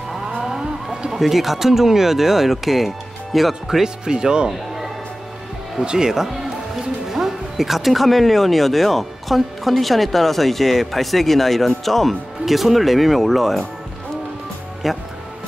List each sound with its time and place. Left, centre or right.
0.4 s vehicle: centre
1.1 s speech: centre
4.5 s music: centre
5.8 s speech: centre
14.8 s speech: centre